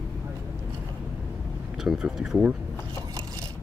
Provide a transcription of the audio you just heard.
1054.